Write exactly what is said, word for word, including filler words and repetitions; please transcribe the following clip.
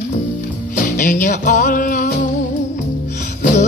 And you're all alone.